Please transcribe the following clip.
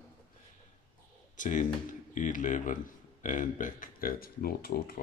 10, 11, and back at 0 or 12.